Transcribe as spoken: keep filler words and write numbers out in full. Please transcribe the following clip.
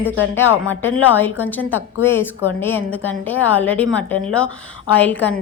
ఎందుకంటే మటన్లో ఆయిల్ కొంచెం తక్కువే వేసుకోండి, ఎందుకంటే ఆల్రెడీ మటన్లో ఆయిల్ కన్.